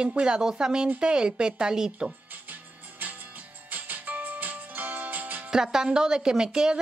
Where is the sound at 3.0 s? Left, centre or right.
Right.